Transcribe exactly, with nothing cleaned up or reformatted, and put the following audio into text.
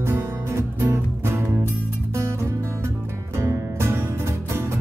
(no speech)